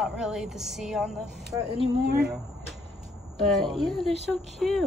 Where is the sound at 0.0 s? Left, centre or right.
Centre.